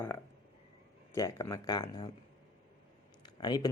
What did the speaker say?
แจกกรรมการนะครับ อันนี้เป็น